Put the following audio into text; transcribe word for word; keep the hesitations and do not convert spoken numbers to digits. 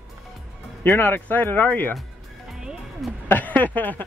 You're not excited, are you? I am.